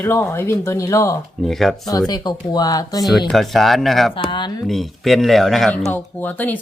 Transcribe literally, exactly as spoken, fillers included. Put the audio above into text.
ล่อไอ้วินตัวนี้ล่อ นี่ครับสูตร ล่อใส่ข้าวคั่วตัวนี้ สูตรข้าวสารนะครับ สาร นี่เป็นแล้วนะครับ ข้าวคั่วตัวนี้